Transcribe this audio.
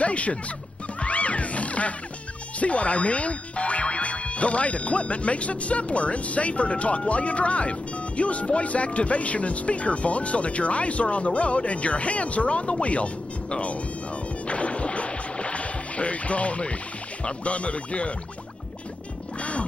Conversations. See what I mean? The right equipment makes it simpler and safer to talk while you drive. Use voice activation and speakerphone so that your eyes are on the road and your hands are on the wheel. Oh, no. Hey, Tony, I've done it again. Oh.